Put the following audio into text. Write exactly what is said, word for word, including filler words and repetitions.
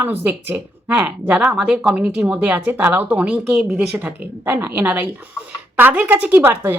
মানুষ দেখছে, হ্যাঁ, যারা আমাদের কমিউনিটির মধ্যে আছে তারাও তো অনেকে বিদেশে থাকে, তাই না? এনআরআই, তাদের কাছে কি বার্তা?